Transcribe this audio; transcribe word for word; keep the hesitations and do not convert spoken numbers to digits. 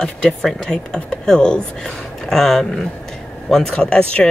Of different type of pills. Um, one's called Estrus.